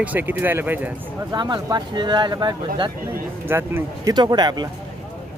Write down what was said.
पेक्षा किती जायला पाहिजे आज? बस आम्हाला 500 जायला पाहिजे, पण जात नाही. जात नाही. किती कुठे आहे आपला?